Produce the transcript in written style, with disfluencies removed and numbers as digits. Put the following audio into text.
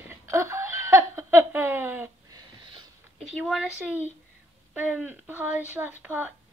If you want to see Hardest Laughs Part